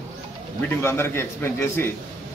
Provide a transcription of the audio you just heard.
మీటింగ్లో అందరికీ ఎక్స్ప్లెయిన్ చేసి.